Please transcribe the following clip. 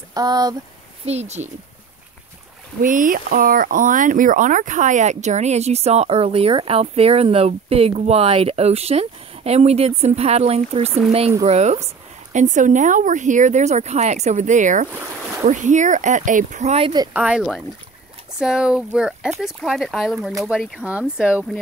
Of Fiji. We were on our kayak journey, as you saw earlier, out there in the big wide ocean, and we did some paddling through some mangroves. And so now we're here, there's our kayaks over there. We're here at a private island. So we're at this private island where nobody comes. So when